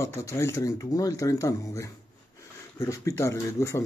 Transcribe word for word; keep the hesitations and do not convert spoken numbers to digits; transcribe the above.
Fatta tra il trentuno e il trentanove per ospitare le due famiglie.